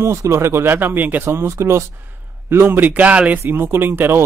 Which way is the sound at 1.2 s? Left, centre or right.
Right.